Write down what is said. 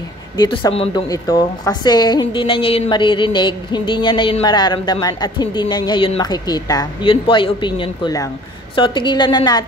Dito sa mundong ito. Kasi hindi na niya yun maririnig, hindi niya na yun mararamdaman, at hindi na niya yun makikita. Yun po ay opinion ko lang. So, tigilan na natin.